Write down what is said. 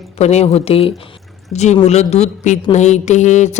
पणे होते. जी मुलं दूध पित नाही ते हे.